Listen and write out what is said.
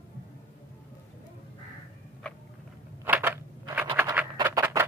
(no speech)